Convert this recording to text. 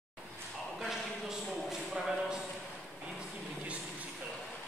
A ukaž tímto svou připravenost být tím rytířským přítelem.